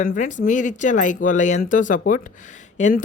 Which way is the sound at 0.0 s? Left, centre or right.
Left.